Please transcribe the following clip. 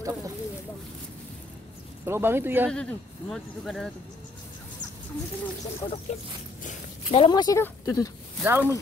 Ke lubang itu ya. Tuh, tuh, tuh. Mau tuh, tuh, tuh. Ambilin, ambilin kodoknya. Dalam nggak sih tuh? Tuh, tuh. Dalam.